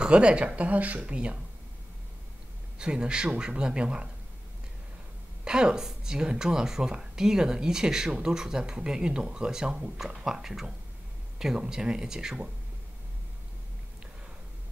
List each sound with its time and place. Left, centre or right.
0.0 s speech: right
2.8 s speech: centre
5.4 s speech: centre